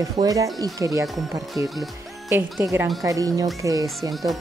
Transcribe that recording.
Fuera y quería compartirlo. Este gran cariño que siento.